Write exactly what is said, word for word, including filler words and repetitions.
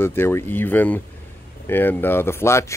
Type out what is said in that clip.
That they were even, and uh, the flat